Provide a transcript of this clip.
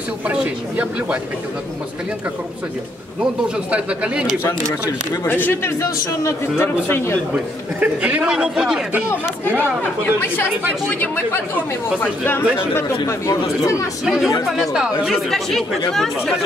Просил прощения. Я плевать хотел на ту Москаленко, коррупционер. Но он должен встать на колени и просить прощения. А что ты взял, что он коррупционер? Или мы ему будем бить. Мы сейчас побудем, мы потом его побьем. Да, мы потом побьем. Ви скажіть, будь ласка.